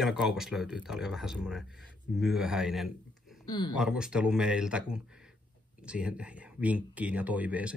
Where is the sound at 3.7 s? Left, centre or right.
Centre.